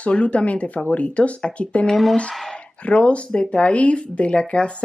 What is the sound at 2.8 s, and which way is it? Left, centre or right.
Speech, left.